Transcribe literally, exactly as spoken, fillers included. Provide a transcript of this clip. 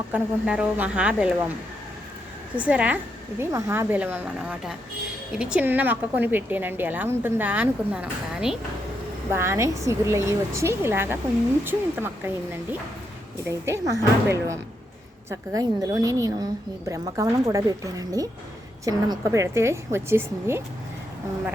మొక్క అనుకుంటున్నారు? మహాబిల్వం. చూసారా, ఇది మహాబిల్వం అన్నమాట. ఇది చిన్న మొక్క కొని పెట్టానండి, ఎలా ఉంటుందా అనుకున్నాను, కానీ బాగానే చిగుర్లు అయ్యి వచ్చి ఇలాగా కొంచెం ఇంత మొక్క అయిందండి. ఇదైతే మహాబిల్వం. చక్కగా ఇందులోనే నేను ఈ బ్రహ్మకమలం కూడా పెట్టానండి. చిన్న ముక్క పెడితే వచ్చేసింది. మరి.